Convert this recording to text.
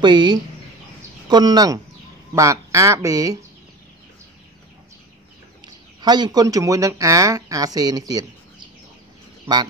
2គុណនឹងបាទ AB ហើយយើងគុណជាមួយនឹង AC នេះទៀតបាទ។